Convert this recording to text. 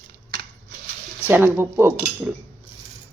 శనగపప్పు ఒక గుప్పెడు.